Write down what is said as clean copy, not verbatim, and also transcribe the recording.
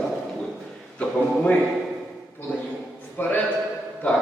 Тобто ми подаємо вперед, так.